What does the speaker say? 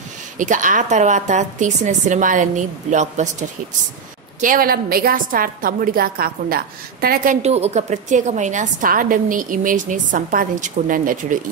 ఇక ఆ తర్వాత తీసిన సినిమాలన్నీ బ్లాక్ బస్టర్ హిట్స్. కేవలం మెగాస్టార్ తమ్ముడిగా కాకుండా తనకంటూ ఒక ప్రత్యేకమైన స్టార్డమ్ని, ఇమేజ్ని సంపాదించుకున్న నటుడు.